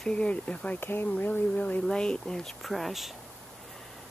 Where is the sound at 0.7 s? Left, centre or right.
Left.